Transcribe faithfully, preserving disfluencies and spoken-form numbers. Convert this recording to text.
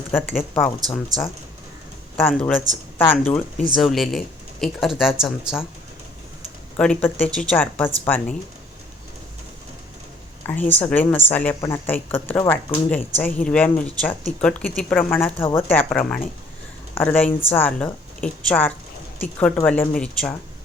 घातलेत पाव चमचा, तांदूळाच तांदूळ भिजवलेले एक अर्धा चमचा, कढीपत्त्याची चार पाच पाने. आणि हे सगळे मसाले आपण आता एकत्र वाटून घ्यायचं आहे. हिरव्या मिरच्या तिखट किती प्रमाणात हवं त्याप्रमाणे, अर्धा इंच आलं, एक चार तिखटवाल्या मिरच्या.